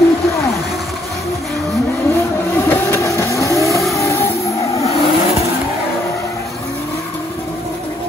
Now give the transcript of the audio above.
(no speech)